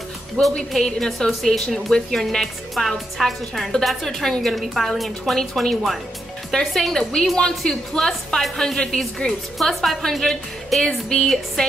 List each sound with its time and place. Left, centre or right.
0.6 s a woman's voice: centre
9.6 s a woman's voice: centre